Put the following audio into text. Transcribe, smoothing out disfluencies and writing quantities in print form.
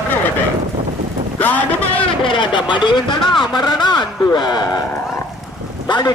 கடுமையான போராட்டம். மணிகண்டனா அமரனா அன்புவா? மணி.